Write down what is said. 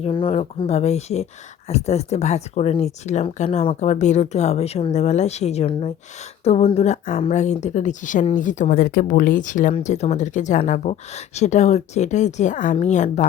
জন্য ওরকমভাবে এসে আস্তে আস্তে ভাঁজ করে নিচ্ছিলাম, কেন আমাকে আবার বেরোতে হবে সন্ধেবেলায়, সেই জন্যই। তো বন্ধুরা, আমরা কিন্তু একটা ডিসিশান নিয়েছি, তোমাদেরকে বলেইছিলাম যে তোমাদেরকে জানাবো। সেটা হচ্ছে এটাই যে আমি আর বাবা।